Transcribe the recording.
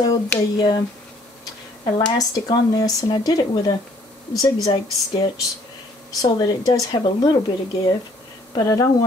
Sewed the elastic on this, and I did it with a zigzag stitch so that it does have a little bit of give, but I don't want